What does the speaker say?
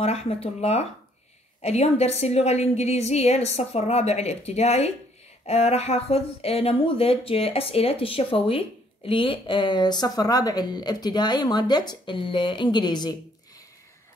ورحمة الله. اليوم درس اللغة الإنجليزية للصف الرابع الابتدائي. راح أخذ نموذج أسئلة الشفوي للصف الرابع الابتدائي مادة الإنجليزي.